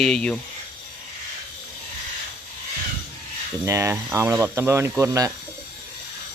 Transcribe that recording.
ചെയ്യും. പിന്നെ നമ്മൾ 19 മണിക്കൂറിന്റെ.